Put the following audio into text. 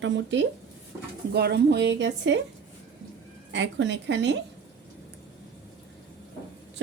মোটামুটি গরম হয়ে গেছে। এখন এখানে।